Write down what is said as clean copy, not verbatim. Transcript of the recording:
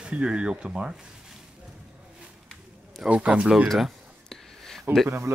4 hier op de markt. Open en bloot, hè? Open en bloot.